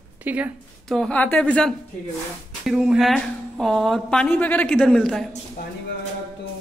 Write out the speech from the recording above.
ठीक है, तो आते हैं विशाल। ठीक है भैया। रूम है और पानी वगैरह किधर मिलता है? पानी वगैरह तो।